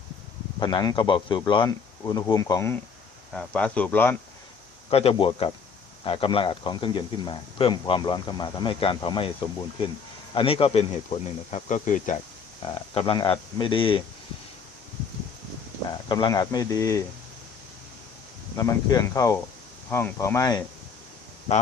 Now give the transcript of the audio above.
ผนังกระบอกสูบร้อน อุณหภูมิของ ฝาสูบร้อน ก็จะบวกกับกำลังอัดของเครื่องยนต์ขึ้นมา เพิ่มความร้อนเข้ามาทำให้การเผาไหม้สมบูรณ์ขึ้น อันนี้ก็เป็นเหตุผลหนึ่งนะครับ ก็คือจาก กำลังอัดไม่ดี กำลังอัดไม่ดี น้ำมันเครื่องเข้าห้องเผาไหม้